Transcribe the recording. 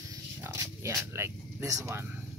Yeah, like this one.